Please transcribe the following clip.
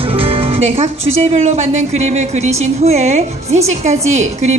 네, 각 주제별로 맞는 그림을 그리신 후에 3시까지 그림.